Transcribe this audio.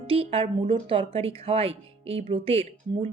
রুটি আর মূলোর তরকারি খাওয়াই এই ব্রতের মূল।